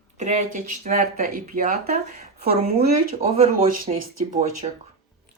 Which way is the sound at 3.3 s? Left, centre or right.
Right.